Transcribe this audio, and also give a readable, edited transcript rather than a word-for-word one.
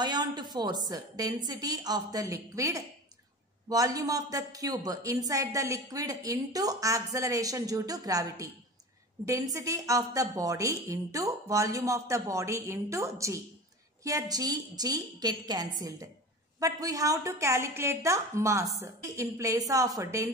Buoyant force, density of the liquid, volume of the cube inside the liquid into acceleration due to gravity. Density of the body into volume of the body into G. Here G, G get cancelled. But we have to calculate the mass. In place of